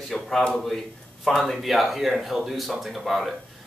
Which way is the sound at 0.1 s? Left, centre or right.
Centre.